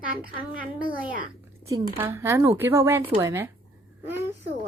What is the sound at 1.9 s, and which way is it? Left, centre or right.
Speech, centre.